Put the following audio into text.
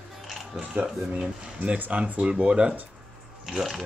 Just drop them in. Next handful about that. Drop them.